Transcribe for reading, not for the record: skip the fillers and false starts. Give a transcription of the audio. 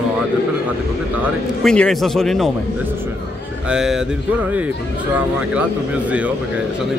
Altri proprietari. Quindi resta solo il nome? Resta solo il nome, sì. Addirittura noi producevamo anche l'altro mio zio, perché essendo in